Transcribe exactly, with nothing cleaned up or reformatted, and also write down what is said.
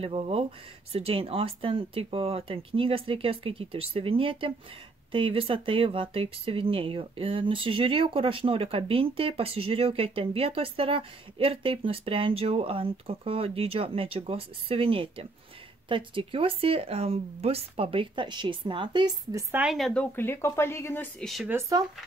Dalyvavau su Jane Austen, tipo ten knygas reikėjo skaityti ir siuvinėti. Tai visą tai va taip siuvinėju. Nusižiūrėjau, kur aš noriu kabinti, pasižiūrėjau, kiek ten vietos yra ir taip nusprendžiau, ant kokio dydžio medžiagos siuvinėti. Tad tikiuosi, bus pabaigta šiais metais. Visai nedaug liko palyginus iš viso.